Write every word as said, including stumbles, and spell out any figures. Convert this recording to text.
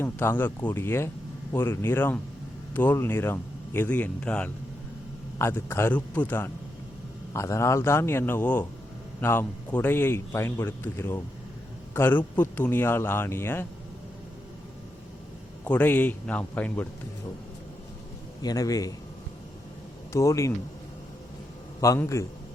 தாங்கக்கூடிய ஒரு நிறம், தோல் நிறம் எது என்றால் அது கருப்பு தான். அதனால்தான் என்னவோ நாம் குடையை பயன்படுத்துகிறோம். கருப்பு துணியால் ஆனிய குடையை நாம் பயன்படுத்துகிறோம். எனவே தோலின் பங்கு.